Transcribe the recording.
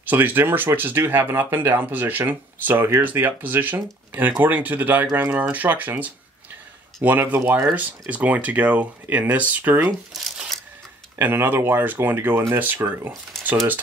So these dimmer switches do have an up and down position. So here's the up position. And according to the diagram in our instructions, one of the wires is going to go in this screw and another wire is going to go in this screw. So this